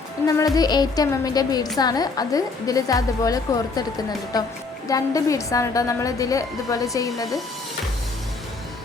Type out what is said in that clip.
നമ്മളത് 8 mm ബീഡ്സാണ്. അത് ഇതിൽ അതുപോലെ കോർത്തെടുക്കുന്നുണ്ട് കേട്ടോ. രണ്ട് ബീഡ്സാണ് കേട്ടോ നമ്മളിതിൽ ഇതുപോലെ ചെയ്യുന്നത്.